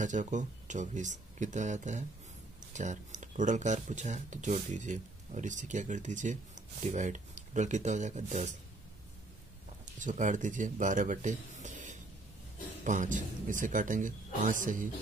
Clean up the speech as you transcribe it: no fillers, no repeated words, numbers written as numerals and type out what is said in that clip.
6 चौको 24, कितना आ जाता है 4। टोटल कार पूछा है तो जोड़ दीजिए और इससे क्या कर दीजिए डिवाइड। टोटल कितना हो जाएगा 10। इसको काट दीजिए 12/5, इसे काटेंगे 5 से ही।